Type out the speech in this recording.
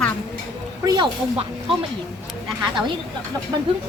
ความเปรี้ยวอมหวานเข้ามาอีกนะคะ แต่ว่าที่มันเพิ่ง